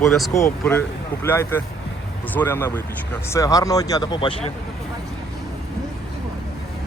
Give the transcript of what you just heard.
Обов'язково купляйте "Зоряна випічка". Все, гарного дня, до побачення.